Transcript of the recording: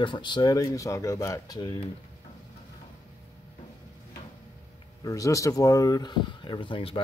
Different settings. I'll go back to the resistive load. Everything's back.